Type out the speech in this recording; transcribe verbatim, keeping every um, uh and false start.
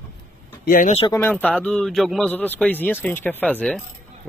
E aí nós tinha comentado de algumas outras coisinhas que a gente quer fazer.